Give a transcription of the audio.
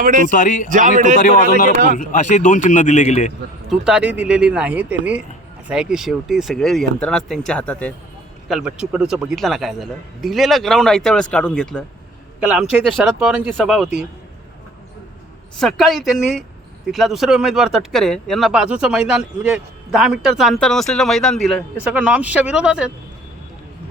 तुतारी आणि तुतारी वाजवणारा पुरुष असे दोन चिन्ह दिले गेले. तुतारी दिलेली नाही त्यांनी. असं आहे की शेवटी सगळे यंत्रणाच त्यांच्या हातात आहे. काल बच्चू कडूचं बघितलं ना काय झालं? दिलेलं ग्राउंड आयत्या वेळेस काढून घेतलं. काल आमच्या इथे शरद पवारांची सभा होती. सकाळी त्यांनी तिथला दुसरे उमेदवार तटकरे यांना बाजूचं मैदान, म्हणजे 10 मीटरचं अंतर नसलेलं मैदान दिलं. हे सगळं नॉर्म्सच्या विरोधात आहेत.